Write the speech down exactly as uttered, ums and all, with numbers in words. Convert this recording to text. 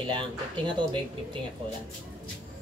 Lang. fifty nga tubig, fifty nga coolant.